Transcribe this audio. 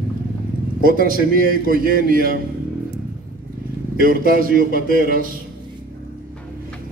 Όταν σε μία οικογένεια εορτάζει ο πατέρας,